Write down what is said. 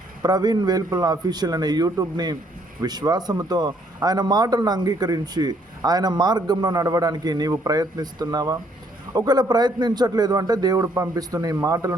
Praveen Velpula official అనే యూట్యూబ్ని విశ్వాసముతో ఆయన మాటలను అంగీకరించి ఆయన మార్గంలో నడవడానికి నీవు ప్రయత్నిస్తున్నావా? ఒకవేళ ప్రయత్నించట్లేదు అంటే దేవుడు పంపిస్తున్న ఈ మాటలు.